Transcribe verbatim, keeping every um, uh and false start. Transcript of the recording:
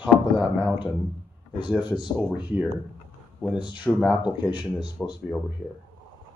Top of that mountain as if it's over here, when its true map location is supposed to be over here.